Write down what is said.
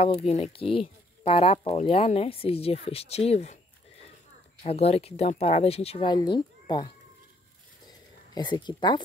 Tava vindo aqui parar pra olhar, né? Esses dias festivos. Agora que dá uma parada, a gente vai limpar. Essa aqui tá